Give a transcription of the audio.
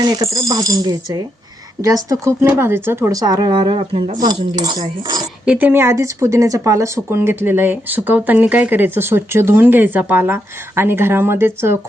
एकत्र भाजून घ्यायचं आहे. जास्त खूप नाही भाजायचं, थोडंसं आरळ आरळ आपल्याला भाजून घ्यायचं आहे. इथे मी आधीच पुदिन्याचा पाला सुकवून घेतलेला आहे. सुकवताना काय करायचं, स्वच्छ धुवून घ्यायचा पाला आणि घरामध्येच.